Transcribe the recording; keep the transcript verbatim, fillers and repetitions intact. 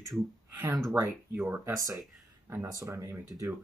To handwrite your essay, and that's what I'm aiming to do.